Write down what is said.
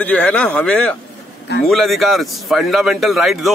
जो है ना, हमें मूल अधिकार, फंडामेंटल राइट दो।